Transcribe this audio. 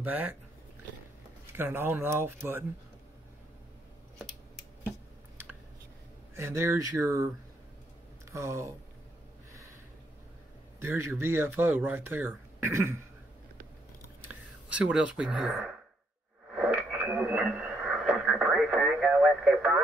Back. It's got an on and off button. And there's your VFO right there. Let's see what else we can hear. Tango Whiskey.